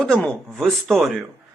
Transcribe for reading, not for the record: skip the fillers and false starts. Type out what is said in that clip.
Переходимо в історію.